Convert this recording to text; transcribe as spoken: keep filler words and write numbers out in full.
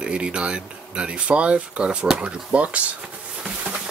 eighty-nine ninety-five. Got it for a hundred bucks.